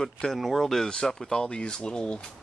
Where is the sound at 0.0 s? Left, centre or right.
Centre.